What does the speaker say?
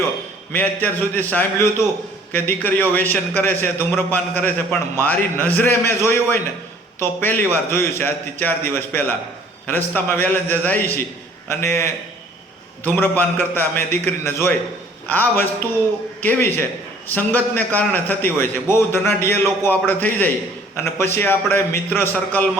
મેં અત્યાર સુધી સાંભળ્યું હતું કે દીકરીઓ વ્યસન કરે છે, ધૂમ્રપાન કરે છે, પણ મારી નજરે મેં જોયું હોય ને તો પહેલી વાર જોયું છે. આજથી 4 દિવસ પહેલાં રસ્તામાં વેલંજા જાય છે અને ધૂમ્રપાન કરતાં મેં દીકરીને જોઈ. આ વસ્તુ કેવી છે, સંગતને કારણે થતી હોય છે. બહુ ધનાઢ્ય લોકો આપણે થઈ જાય અને પછી આપણે મિત્ર સર્કલમાં.